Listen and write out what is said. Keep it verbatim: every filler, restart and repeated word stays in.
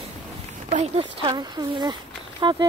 Right, this time I'm gonna have it.